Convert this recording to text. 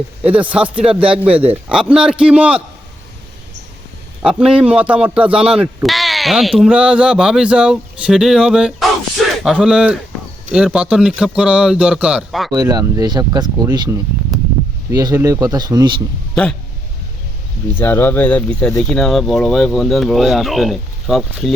এদের শাস্তিটা দেখবে এদের। আপনার কি মত? আপনি মতামতটা জানান একটু। হ্যাঁ, তোমরা যা ভাবি চাও সেটাই হবে। আসলে এর পাথর নিক্ষেপ করা দরকার। কইলাম যে এসব কাজ করিস নি, তুই আসলে কথা শুনিস নি। বিচার হবে, এটা বিচার দেখি না, আমার বড় ভাই ফোন দেন, বড় ভাই আসবে না, সব।